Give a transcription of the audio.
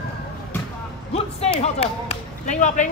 Good save, Hot. Playing well, playing.